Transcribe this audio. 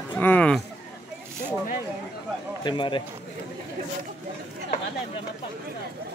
Terima kasih.